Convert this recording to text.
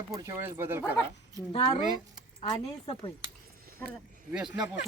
पुढच्या वेळेस बदल करा. दारू आणि सफाई. व्यसनापासून.